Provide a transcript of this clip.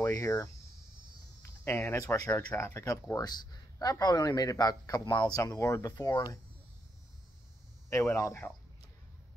Here, and it's rush hour traffic, of course. I probably only made it about a couple miles down the road before it went all to hell.